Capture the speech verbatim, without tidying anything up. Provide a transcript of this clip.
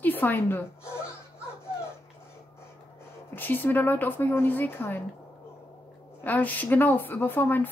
Die Feinde. Jetzt schießen wieder Leute auf mich und ich sehe keinen. Ja, genau, überfahr meinen